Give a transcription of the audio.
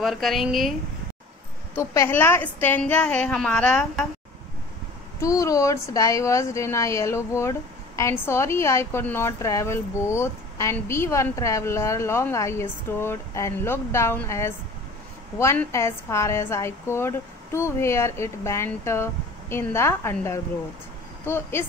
Cover करेंगे। तो पहला स्टेंजा है हमारा, two roads diverged in a yellow wood and sorry I could not travel both and be one traveller long I stood and looked down as one as far as I could to where it bent in the undergrowth. तो इस